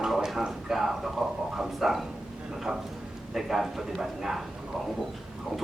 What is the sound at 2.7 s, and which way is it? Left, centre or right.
Speech, centre.